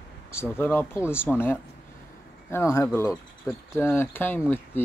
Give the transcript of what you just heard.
So I thought I'll pull this one out and I'll have a look. But came with